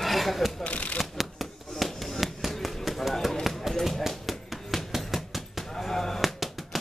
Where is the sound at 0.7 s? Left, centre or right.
Left.